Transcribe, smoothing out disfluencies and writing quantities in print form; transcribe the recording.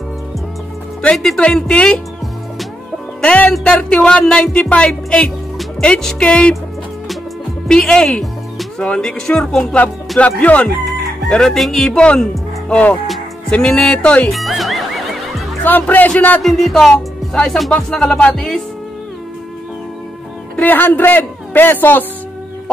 2020 10 31 95 8 HK PA. So hindi ko sure kung club yon. Pero ito yung ibon. Oh, si Minetoy. So ang presyo natin dito sa isang box na kalapati is 300 pesos.